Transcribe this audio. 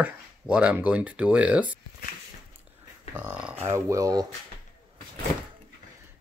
What I'm going to do is I will